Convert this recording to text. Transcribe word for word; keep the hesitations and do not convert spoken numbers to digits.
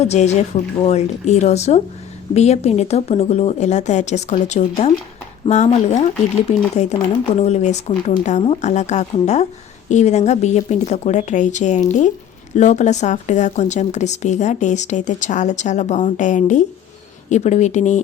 జేజే food world. ఈరోజు బియ్య పిండితో పునుగులు ఎలా తయారు చేసుకోవాలో చూద్దాం. మామూలుగా ఇడ్లీ పిండితో అయితే మనం పునుగులు వేసుకుంటూ ఉంటాము. అలా కాకుండా ఈ విధంగా బియ్య పిండితో కూడా ట్రై చేయండి. లోపల సాఫ్ట్గా, కొంచెం క్రిస్పీగా, టేస్ట్ అయితే చాలా చాలా బాగుంటాయండి. ఇప్పుడు వీటిని